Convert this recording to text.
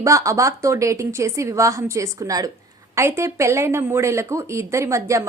Hiba అబాక్తో dating చేసి వివాహం చేసుకున్నాడు. అయితే పెళ్లైన 3 ఏళ్లకు ఈ ఇద్దరి మధ్య